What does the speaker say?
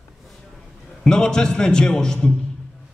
Nowoczesne dzieło sztuki.